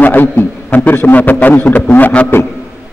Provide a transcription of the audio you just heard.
IT, hampir semua petani sudah punya HP.